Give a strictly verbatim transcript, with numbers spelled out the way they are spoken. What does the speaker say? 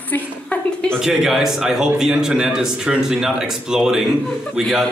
Okay guys, I hope the internet is currently not exploding. We got